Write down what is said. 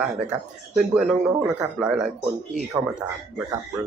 ได้นะครับ เพื่อนๆน้องๆนะครับ หลายๆคนที่เข้ามาถามนะครับ